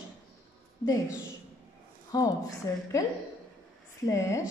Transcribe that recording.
Dash half circle slash.